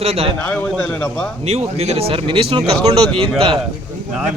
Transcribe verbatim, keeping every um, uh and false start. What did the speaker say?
ನಾವೇ ಹೋಯ್ತಾ ಇಲ್ವೇನಪ್ಪ? ನೀವು ಹೋಗ್ತಿದ್ದೀರಿ ಸರ್, ಮಿನಿಸ್ಟರ್ ಕರ್ಕೊಂಡೋಗಿ ಅಂತ. ನಾನು.